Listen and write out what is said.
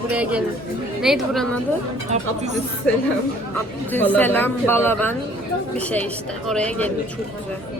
Buraya gelin. Neydi buranın adı? Abdüsselam. Abdüselam Balaban bir şey işte. Oraya gelin, çok güzel.